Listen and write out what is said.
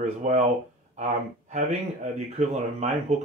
As well, having the equivalent of main hook.